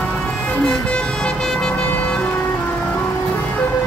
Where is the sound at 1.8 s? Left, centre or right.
Left.